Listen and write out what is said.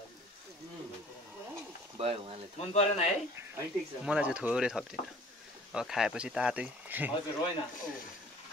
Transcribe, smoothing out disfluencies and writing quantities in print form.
भयो उहाँले। मन परेन है? मलाई चाहिँ थोरै थपिदिनु, अब खाएपछि तातै। हजुर होइन।